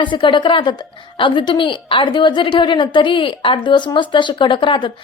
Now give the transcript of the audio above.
असे कडक राहतात. अगदी तुम्ही 8 दिवस जरी ठेवले ना तरी 8 दिवस मस्त असे कडक राहतात.